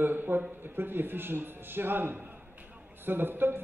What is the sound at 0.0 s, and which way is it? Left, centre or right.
A man's voice, right.